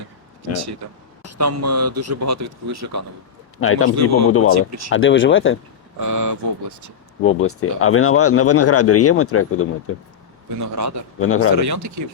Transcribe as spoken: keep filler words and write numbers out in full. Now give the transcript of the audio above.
В кінці, так. Там е, дуже багато відкрили Ж К нових. Можливо, А, і там тоді побудували. по цій причині. А де ви живете? Е, в області. В області. А ви на, Ва- на Виноградарі є метро, як ви думаєте? Виноградар. Виноградар. Це район такий.